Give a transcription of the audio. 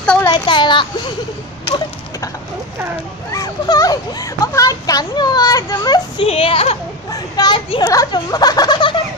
到你哋啦！喂，我拍緊嘅喎，做咩事啊？介紹啦，做乜？